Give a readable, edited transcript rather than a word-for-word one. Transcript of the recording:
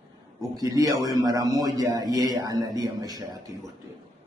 Ukilia we mara moja, yeye analia maisha yake yote.